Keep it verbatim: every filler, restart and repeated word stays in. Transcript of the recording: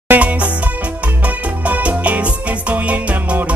Es, es que estoy enamorado.